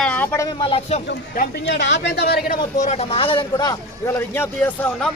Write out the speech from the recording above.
ఆపడమే మా లక్ష్యం. Dumping yard ఆపేంత వరకు మా పోరాటం ఆగదని కూడా ఇవాళ విజ్ఞప్తి చేస్తూ ఉన్నాం.